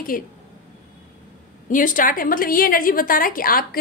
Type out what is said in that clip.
कि new start है, मतलब ये एनर्जी बता रहा है कि आपके।